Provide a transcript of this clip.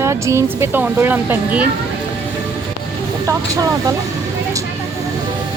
Jeans B ತೊಗೊಂಡಳು ನಮ್ಮ ತಂಗಿ. Top ಚಲೋ ಅದಲ್ಲ.